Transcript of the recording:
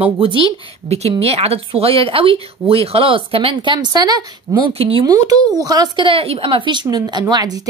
موجودين بكميات عدد صغير قوي، وخلاص كمان كام سنة ممكن يموتوا وخلاص كده يبقى ما فيش من الأنواع دي.